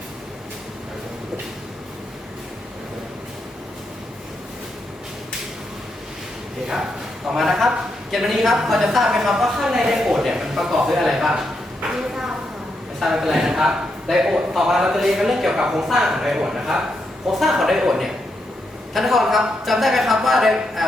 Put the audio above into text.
โอเคครับ ต่อมานะครับ เกณฑ์วันนี้ครับพอจะทราบไหมครับว่าข้างในไดโอดเนี่ยมันประกอบด้วยอะไรบ้าง ไม่ทราบค่ะ ไม่ทราบไม่เป็นไรนะครับ ไดโอดต่อมาเราจะเรียนกันเรื่องเกี่ยวกับโครงสร้างของไดโอดนะครับ โครงสร้างของไดโอดเนี่ย ธนทรครับจำได้ไหมครับว่าได